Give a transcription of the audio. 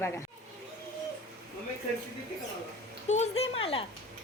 बघा. तूच दे मला.